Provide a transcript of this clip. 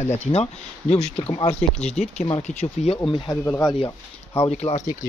محلاتنا. اليوم جبت لكم article جديد كما راكي تشوفي يا أمي الحبيبة الغالية. هاوليك ال article.